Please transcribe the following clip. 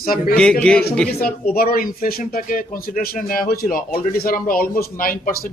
Sir, sir, overall ইনফ্লেশনটাকে কনসিডারেশনে নেওয়া হয়েছিল? Already sir, আমরা অলমোস্ট 9%